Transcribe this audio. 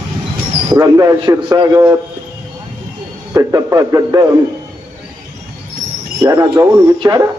रंगा क्षीरसागर, पेटप्पा गड्डम यांना जाऊन विचारा.